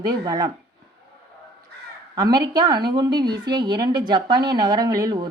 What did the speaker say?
வளம். அமெரிக்கா அணுகுண்டு வீசிய இரண்டு ஜப்பானிய நகரங்களில்.